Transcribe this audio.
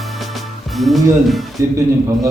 유무현 대표님 반갑습니다.